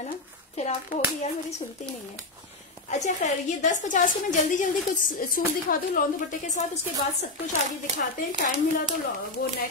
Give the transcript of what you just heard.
ना, फिर आपको होगी यार मेरी सुनती नहीं है। अच्छा खैर, ये 10:50 के मैं जल्दी जल्दी कुछ सूट दिखा दूं लॉन दुपट्टे के साथ, उसके बाद सब कुछ आगे दिखाते हैं। टाइम मिला तो वो नेक।